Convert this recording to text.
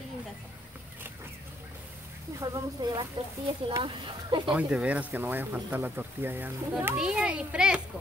Mejor vamos a llevar tortillas, si no. Ay, de veras que no vaya a faltar la tortilla ya. ¿No? Tortilla y fresco.